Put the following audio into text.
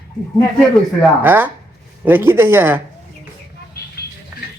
হুইতে কইছিলাম। হ্যাঁ, এটা কি দেখি? হ্যাঁ।